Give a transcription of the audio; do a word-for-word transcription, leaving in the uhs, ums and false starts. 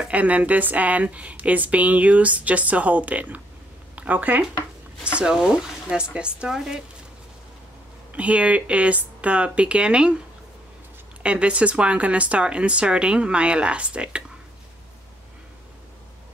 And then this end is being used just to hold it. Okay, so let's get started. Here is the beginning, and this is where I'm gonna start inserting my elastic.